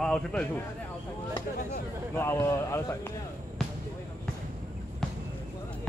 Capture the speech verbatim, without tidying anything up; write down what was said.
Our triplet is who? No, our other side.